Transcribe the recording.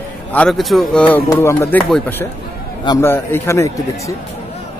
আরো কিছু গরু আমরা দেখবো ওই পাশে। আমরা এইখানে একটি দেখছি।